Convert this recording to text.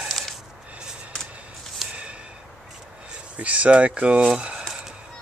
Recycle.